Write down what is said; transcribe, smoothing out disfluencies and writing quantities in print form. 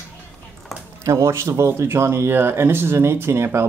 And watch the voltage on the, and this is an 18 amp hour